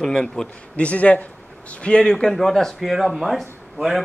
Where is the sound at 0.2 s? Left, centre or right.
Left.